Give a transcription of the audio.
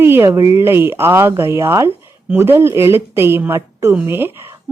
புரியவில்லை. ஆகையால் முதல் எழுத்தை மட்டுமே.